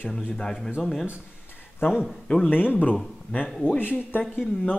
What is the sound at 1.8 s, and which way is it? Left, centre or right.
Speech, left.